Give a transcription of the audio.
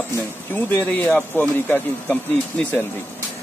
आपने? क्यों दे रही है आपको अमेरिका की कंपनी इतनी सैलरी?